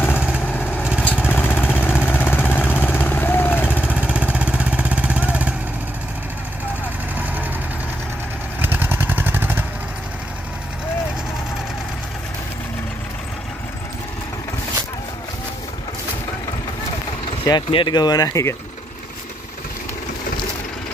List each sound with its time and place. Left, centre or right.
0.5 s vehicle: left
3.6 s vehicle: centre
8.5 s vehicle: right
17.5 s speech: left